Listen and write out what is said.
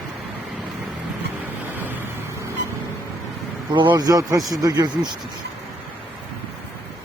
Buralar zaten şurada gezmiştik.